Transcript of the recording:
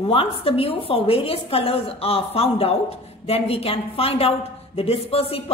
Once the mu for various colors are found out, then we can find out the dispersive